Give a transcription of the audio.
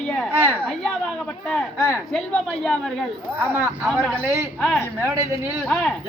ஐயாவாகப்பட்ட செல்வம் ஐயா அவர்கள். ஆமா, அவர்களை மேடைதனில்.